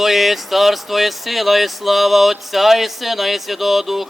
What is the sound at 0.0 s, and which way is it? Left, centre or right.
Speech, centre.